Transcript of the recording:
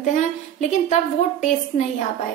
हैं, लेकिन तब वो टेस्ट नहीं आ पाएगा।